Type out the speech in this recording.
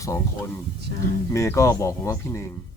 สองคน ใช่ เมย์ก็บอกผมว่าพี่เนง